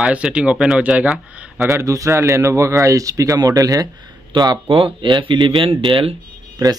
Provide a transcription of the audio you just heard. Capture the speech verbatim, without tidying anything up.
BIOS setting open हो जाएगा। अगर दूसरा लेनोवो का एच पी का मॉडल है तो आपको F eleven del press.